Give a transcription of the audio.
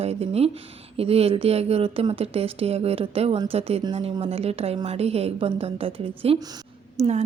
ಇದ್ದೀನಿ. ಇದು ಹೆಲ್ದಿಯಾಗಿರುತ್ತೆ ಮತ್ತು ಟೇಸ್ಟಿಯಾಗೂ ಇರುತ್ತೆ. ಒಂದು ಸತಿ ಇದನ್ನ ನೀವು ಮನೇಲಿ ಟ್ರೈ ಮಾಡಿ ಹೇಗೆ ಬಂತು ಅಂತ ತಿಳಿಸಿ. ನಾನು.